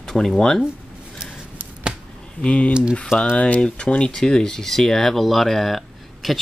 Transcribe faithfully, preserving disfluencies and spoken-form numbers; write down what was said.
twenty-one and five twenty-two. As you see, I have a lot of